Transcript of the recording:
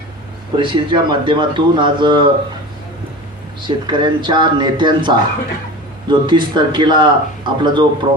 परिषदेच्या माध्यमातून आज शेतकऱ्यांच्या नेत्यांचा जो 30 तारखेला आपला जो.